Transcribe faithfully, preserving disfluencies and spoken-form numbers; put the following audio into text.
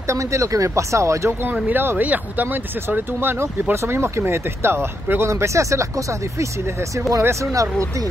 Exactamente lo que me pasaba. Yo cuando me miraba veía justamente ese sorete humano y por eso mismo es que me detestaba. Pero cuando empecé a hacer las cosas difíciles, decir, bueno, voy a hacer una rutina.